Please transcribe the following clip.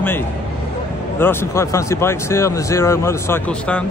Me. There are some quite fancy bikes here on the Zero motorcycle stand.